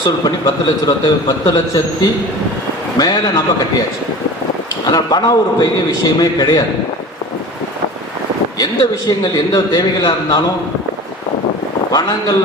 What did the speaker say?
வசூல் பண்ணி 10 லட்ச ரூபாய், 10 லட்சத்தி மேலே நம்ம கட்டியாச்சு. அதனால் பணம் ஒரு பெரிய விஷயமே கிடையாது. எந்த விஷயங்கள் எந்த தேவைகளாக இருந்தாலும் பணங்கள்.